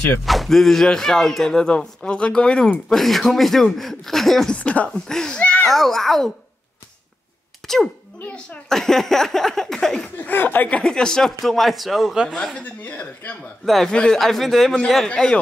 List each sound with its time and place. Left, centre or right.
0.2 s speech: centre
4.6 s speech: centre
5.7 s speech: centre
7.6 s speech: centre
10.2 s speech: left; by 12.2 s centre
12.5 s speech: centre